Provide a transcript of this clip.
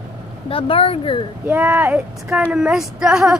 The burger. Yeah, it's kind of messed up.